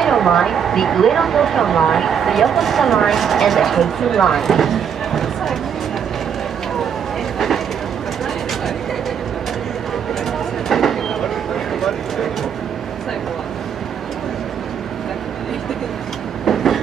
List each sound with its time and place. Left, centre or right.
0.0 s speech: centre
7.3 s vehicle: centre
10.7 s train: centre
16.4 s train: centre